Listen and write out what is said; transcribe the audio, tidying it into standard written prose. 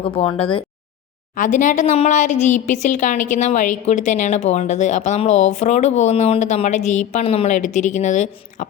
പോകേണ്ടത്. അതിനായിട്ട് നമ്മൾ ആ ഒരു GPS-ൽ കാണിക്കുന്ന വഴി കൂടി തന്നെയാണ് പോകേണ്ടത്. അപ്പോൾ നമ്മൾ ഓഫ് റോഡ് പോകുന്നതുകൊണ്ട് നമ്മുടെ ജീപ്പാണ് നമ്മൾ എടുത്തിരിക്കുന്നത്. അപ്പോൾ.